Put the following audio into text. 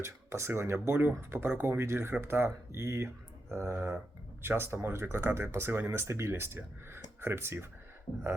Посилення болю в поперековому відділі хребта і часто можуть викликати посилення нестабільності хребців.